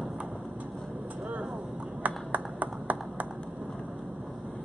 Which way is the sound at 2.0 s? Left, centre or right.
Right.